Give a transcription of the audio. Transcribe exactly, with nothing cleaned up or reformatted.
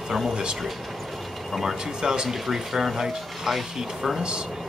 Thermal history. From our two thousand degree Fahrenheit high heat furnace.